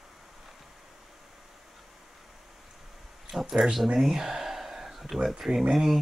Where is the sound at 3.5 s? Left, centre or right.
Centre.